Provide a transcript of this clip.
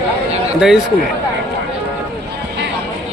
ఎంత తీసుకున్నావు?